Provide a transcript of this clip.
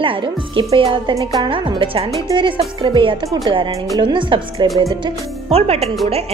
എല്ലാവരും സ്കിപ്പ് ചെയ്യാതെ തന്നെ കാണാം. നമ്മുടെ ചാനൽ ഇതുവരെ സബ്സ്ക്രൈബ് ചെയ്യാത്ത കൂട്ടുകാരാണെങ്കിൽ ഒന്ന് സബ്സ്ക്രൈബ് ചെയ്തിട്ട് ഓൾ ബട്ടൺ കൂടെ.